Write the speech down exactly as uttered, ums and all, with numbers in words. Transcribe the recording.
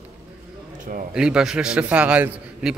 Tja, Lieber schlechte Fahrer als, lieber.